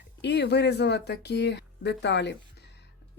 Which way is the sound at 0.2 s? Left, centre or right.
Left.